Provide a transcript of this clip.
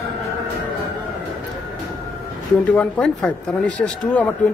21.5, তার মানে স্টেজ 2 আমার।